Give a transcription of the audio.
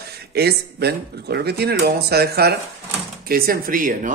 Es, ven, el color que tiene, lo vamos a dejar que se enfríe, ¿no?